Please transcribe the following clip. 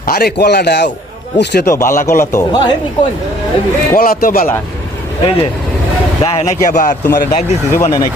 আরে কলাটা উঠছে তো বালা কলা তো, কলা তো বালা। এই যে ডাহে নাকি আবার তোমার ডাক দিছি জুবানে নাকি?